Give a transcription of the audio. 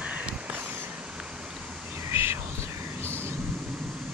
Relax your shoulders.